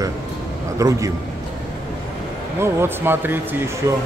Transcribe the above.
другим. Ну вот, смотрите, еще.